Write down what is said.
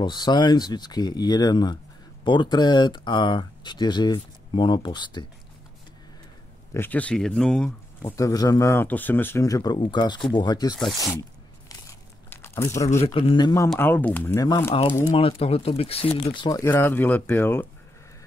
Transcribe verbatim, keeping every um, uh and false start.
Sainz, vždycky jeden portrét a čtyři monoposty. Ještě si jednu otevřeme a to si myslím, že pro ukázku bohatě stačí. Abych pravdu řekl, nemám album, nemám album, ale tohle to bych si docela i rád vylepil.